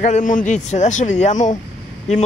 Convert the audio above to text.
L'immondizia, adesso vediamo.